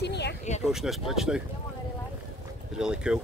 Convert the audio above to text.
Approaching this bridge now. Really cool.